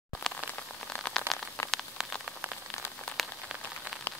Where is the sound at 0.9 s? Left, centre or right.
Centre.